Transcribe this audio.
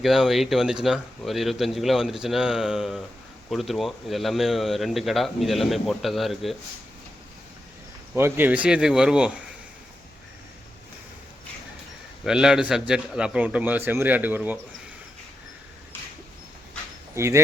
தான் வெயிட் வந்துச்சுன்னா ஒரு 25 கிலோ வந்துடுச்சுன்னா கொடுத்துருவோம். இது எல்லாமே 2 கடா, இது எல்லாமே பொட்டை தான் இருக்குது. ஓகே, விஷயத்துக்கு வருவோம். வெள்ளாடு சப்ஜெக்ட் அது அப்புறம் விட்டு முதல்ல செம்மறி ஆட்டுக்கு வருவோம். இதே.